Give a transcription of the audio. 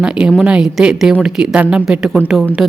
యమున అయితే దేవుడికి దండం పెట్టుకుంటూ ఉంటుంది.